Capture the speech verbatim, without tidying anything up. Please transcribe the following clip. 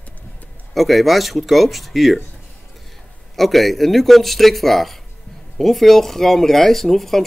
Oké, waar is het goedkoopst? Hier. Oké, en nu komt de strikvraag. Hoeveel gram rijst en hoeveel gram